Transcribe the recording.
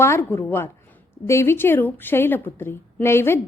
वार गुरुवार. देवीचे रूप शैलपुत्री. नैवेद्य.